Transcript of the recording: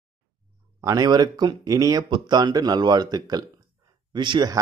அனைவருக்கும் இனிய புத்தாண்டு நல்வாழ்த்துக்கள். Wish you.